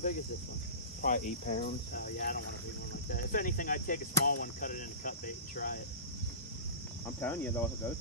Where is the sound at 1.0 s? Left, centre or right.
Left.